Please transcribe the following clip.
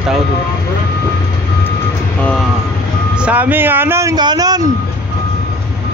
Tao doon. Oh. Sa amin, kanan, kanan.